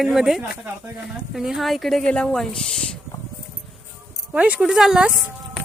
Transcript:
मध्ये. आणि हा इकडे गेला वंश. वंश, कुठे चाललास?